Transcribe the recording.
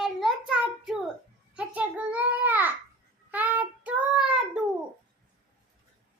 चाचू, ह्याच्याकडे. हा तो आदू.